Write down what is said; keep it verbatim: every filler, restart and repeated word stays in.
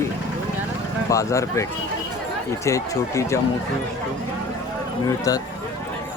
बाजारपेठ, इथे छोटीच्या मोठी वस्तू मिळतात.